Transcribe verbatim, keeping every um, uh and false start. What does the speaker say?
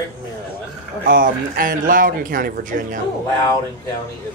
Maryland. Um, and Loudoun County, Virginia. Loudoun County is.